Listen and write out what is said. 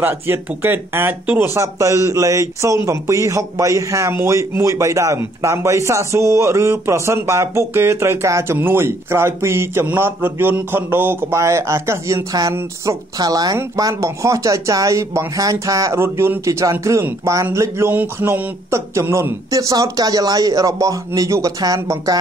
រជាតិភូកេតអាចទូរស័ព្ទទៅលេខ07635113ដើមដើម្បីសាកសួរឬប្រសិនបើពួកគេត្រូវការជំនួយ។ ក្រោយពីចំណតរថយន្តខុនដូក្បែរអាកាសយានដ្ឋានស្រុកថាឡាងបានបង្ហោះចែកចាយបង្ហាញថារថយន្តជាច្រើនគ្រឿងបានលិចលង់ក្នុងទឹកជំនន់។ ទៀតសោតការិយាល័យរបស់នាយកដ្ឋានបង្ការ